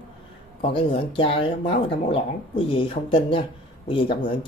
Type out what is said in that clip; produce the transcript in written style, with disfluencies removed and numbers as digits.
Còn cái người ăn chay máu người ta máu loãng, quý vị không tin nha, quý vị gặp người ăn.